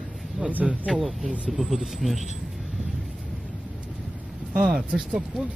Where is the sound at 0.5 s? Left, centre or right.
Right.